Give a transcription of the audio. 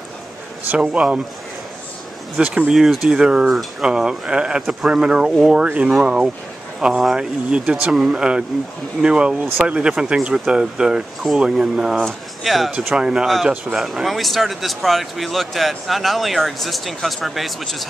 So this can be used either at the perimeter or in row. You did some new, slightly different things with the cooling and to try and adjust for that, right? When we started this product, we looked at not only our existing customer base, which is